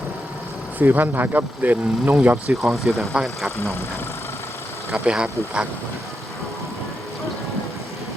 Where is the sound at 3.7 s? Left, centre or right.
Left.